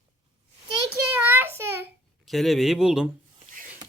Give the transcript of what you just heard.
Kelebeği buldum.